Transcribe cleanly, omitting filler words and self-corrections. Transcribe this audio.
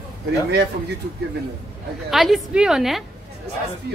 Wenn ich mehr vom YouTube gewinne. Alles Bio, ne? Ist alles Bio.